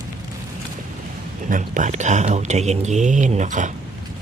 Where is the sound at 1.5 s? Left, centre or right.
Right.